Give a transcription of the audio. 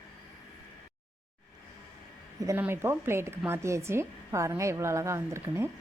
இதை நம்ம இப்போது பிளேட்டுக்கு மாற்றியாச்சு. பாருங்கள் எவ்வளோ அழகாக வந்திருக்குன்னு.